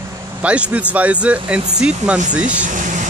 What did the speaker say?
Beispielsweise entzieht man sich.